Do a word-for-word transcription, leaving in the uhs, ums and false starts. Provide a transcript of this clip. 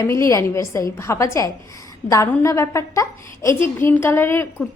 ফ্যামিলির অ্যানিভার্সারি, ভাবা যায়? দারুণ না ব্যাপারটা? এই যে গ্রিন কালারের।